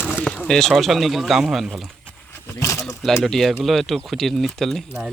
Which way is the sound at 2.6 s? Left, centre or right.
Left.